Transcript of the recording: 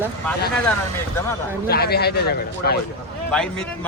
मागे नाही जाणार मी एकदम हा का? चावी आहे त्याच्याकडे. बाई मी.